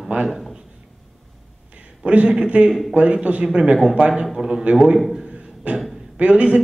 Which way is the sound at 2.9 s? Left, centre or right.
Right.